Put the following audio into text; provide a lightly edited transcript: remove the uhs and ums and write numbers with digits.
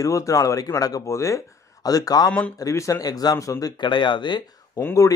24 வரைக்கும் நடக்க போகுது. அது common revision exams வந்து கிடையாது. உங்களுடைய.